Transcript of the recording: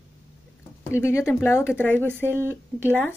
El vidrio templado que traigo es el Glass.